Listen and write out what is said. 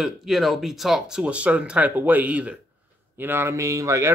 You know, be talked to a certain type of way either. You know what I mean? Like,